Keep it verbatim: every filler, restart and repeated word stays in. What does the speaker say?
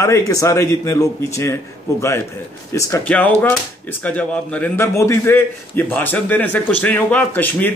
के सारे जितने लोग पीछे हैं वो गायब है। इसका क्या होगा? इसका जवाब नरेंद्र मोदी दे। ये भाषण देने से कुछ नहीं होगा। कश्मीर।